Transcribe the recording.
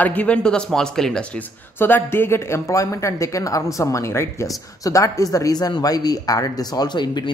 Are given to the small scale industries so that they get employment and they can earn some money, right? Yes. So that is the reason why we added this also in between.